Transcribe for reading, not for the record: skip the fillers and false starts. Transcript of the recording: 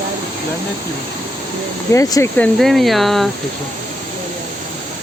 Cennet gibi. Gerçekten değil mi ya? Muhteşem.